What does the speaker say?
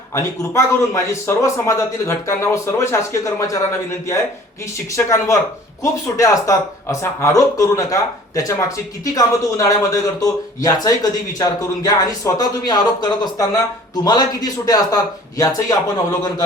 आणि कृपा करून माझी सर्व समाजातील घटकांना व सर्व शासकीय कर्मचाऱ्यांना विनंती आहे की शिक्षकांवर खूप सुट्या असतात असा आरोप करू नका. त्याच्या मागची किती कामं तो उन्हाळ्यामध्ये करतो याचाही कधी विचार करून घ्या आणि स्वतः तुम्ही आरोप करत असताना तुम्हाला किती सुट्या असतात याचंही आपण अवलोकन करा.